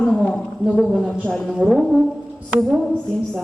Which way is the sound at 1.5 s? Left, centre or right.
Centre.